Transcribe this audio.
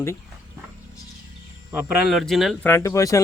ఉంది. Apron original. Front position.